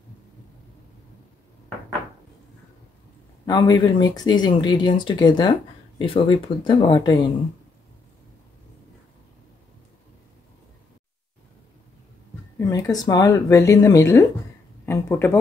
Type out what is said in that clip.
Now we will mix these ingredients together before we put the water in. We make a small well in the middle and put about